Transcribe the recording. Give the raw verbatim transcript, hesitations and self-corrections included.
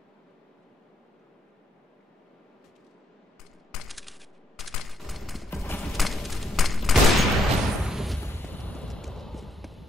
(no speech)